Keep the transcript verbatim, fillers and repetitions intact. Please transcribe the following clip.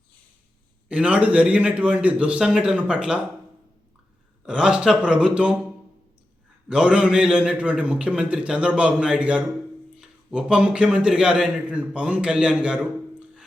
ఈనాడు జరిగినటువంటి దుస్సంఘటన పట్ల రాష్ట్ర ప్రభుత్వం, గౌరవనీయులైనటువంటి ముఖ్యమంత్రి చంద్రబాబు నాయుడు గారు, ఉప ముఖ్యమంత్రి గారైనటువంటి పవన్ కళ్యాణ్ గారు.